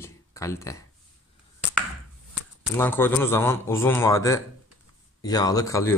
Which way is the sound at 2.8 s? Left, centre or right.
Centre.